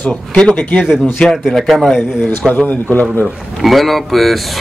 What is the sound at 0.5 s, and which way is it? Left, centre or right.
Speech, left.